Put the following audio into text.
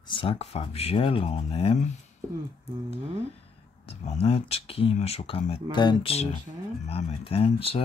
Sakwa w zielonym. Dzwoneczki. My szukamy tęczy. Mamy tęczę.